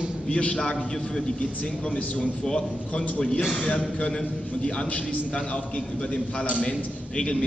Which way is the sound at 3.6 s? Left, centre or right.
Left.